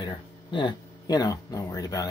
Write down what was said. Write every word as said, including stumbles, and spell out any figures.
Yeah, you know, not worried about it.